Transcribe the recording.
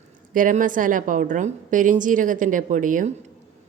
ഗരം മസാല പൗഡറും പെരിഞ്ജീരകത്തിന്റെ പൊടിയും.